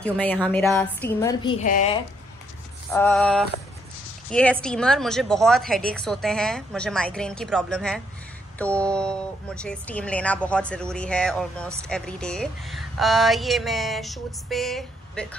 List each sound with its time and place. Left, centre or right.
0.0 s a woman's voice: centre
1.6 s a woman's voice: left
2.9 s speech: centre